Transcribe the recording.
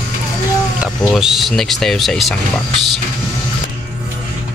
Tapos next tayo sa isang box.